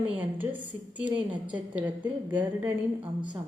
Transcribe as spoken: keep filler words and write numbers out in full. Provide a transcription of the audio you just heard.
அன்று சித்திரை நட்சத்திரத்தில் கருடனின் அம்சம்.